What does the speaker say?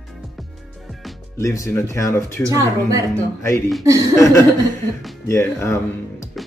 Lives in a town of 280. Yeah.